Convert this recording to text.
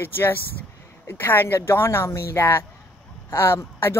It just kind of dawned on me that I